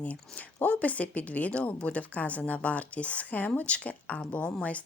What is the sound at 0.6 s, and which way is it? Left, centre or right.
A woman's voice, left.